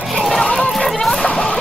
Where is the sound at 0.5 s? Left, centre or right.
Centre.